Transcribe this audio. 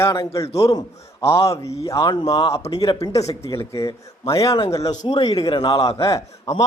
மயானங்கள் தோறும் ஆவி ஆன்மா அப்படிங்கிற பிண்ட சக்திகளுக்கு மயானங்களில் சூறையிடுகிற நாளாக.